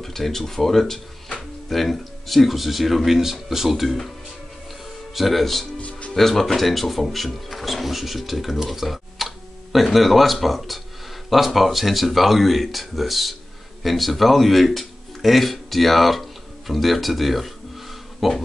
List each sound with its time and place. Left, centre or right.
0.0 s speech: centre
5.1 s speech: centre
5.8 s music: left
6.1 s speech: centre
18.2 s a sound: centre